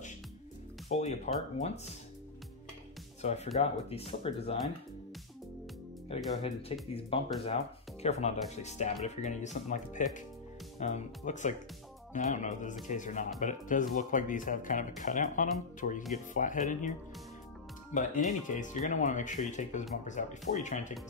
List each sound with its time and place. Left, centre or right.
0.8 s speech: left
3.2 s speech: left
6.0 s speech: left
17.9 s speech: left